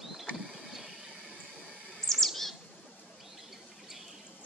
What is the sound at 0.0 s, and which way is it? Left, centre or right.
Vehicle, centre.